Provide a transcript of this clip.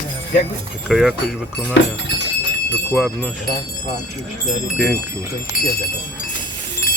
Jaka jakość wykonania, dokładność. 2, 3, 4, Piękne. 6, 7.